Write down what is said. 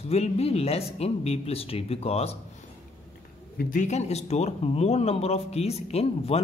Will be less in Bplus tree because we can store more number of keys in one